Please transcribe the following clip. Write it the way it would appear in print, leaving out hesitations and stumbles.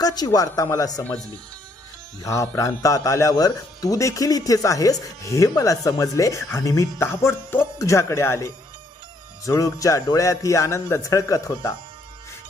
दुःखाची वार्ता मला समजली. ह्या प्रांतात आल्यावर तू देखील इथेच आहेस हे मला समजले आणि मी ताबडतोब तुझ्याकडे आले. झुळूकच्या डोळ्यातही आनंद झळकत होता.